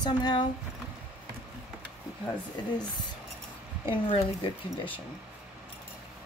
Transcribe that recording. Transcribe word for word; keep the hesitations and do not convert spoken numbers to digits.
Somehow, because it is in really good condition.